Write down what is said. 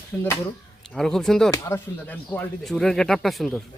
সুন্দর গরু। আরো খুব সুন্দর। আরো সুন্দর, দেন কোয়ালিটি। চুরের গেটআপটা সুন্দর।